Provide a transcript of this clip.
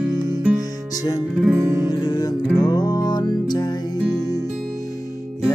ฉันมีเรื่องร้อนใจ